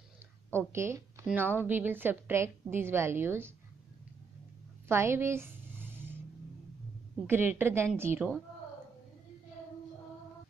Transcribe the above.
Okay, now we will subtract these values. 5 is greater than 0.